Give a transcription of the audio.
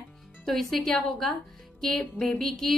तो इससे क्या होगा कि बेबी की